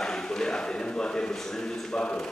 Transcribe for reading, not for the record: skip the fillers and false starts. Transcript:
Agricole, aferent UAT Bârsănești, județul Bacău.